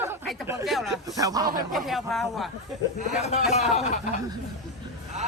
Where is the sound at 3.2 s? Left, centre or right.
Left.